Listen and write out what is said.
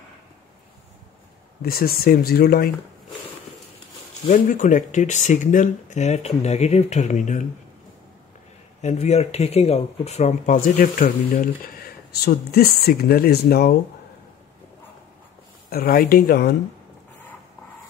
This is same zero line. When we connected signal at negative terminal and we are taking output from positive terminal, so this signal is now riding on.